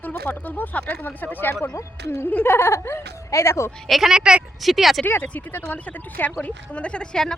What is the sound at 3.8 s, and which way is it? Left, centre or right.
Speech, centre.